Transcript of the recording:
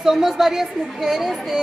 Somos varias mujeres de